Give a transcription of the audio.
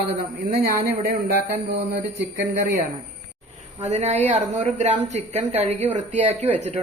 സ്വാഗതം. ഇന്ന് ഞാനിവിടെ ഉണ്ടാക്കാൻ പോകുന്ന ഒരു ചിക്കൻ കറിയാണ്. അതിനായി 600 ഗ്രാം ചിക്കൻ കഴുകി വൃത്തിയാക്കി വെച്ചിട്ടുണ്ട്.